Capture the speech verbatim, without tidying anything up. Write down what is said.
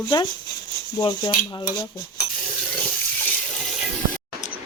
দেখ বর কেমন ভালো দেখো।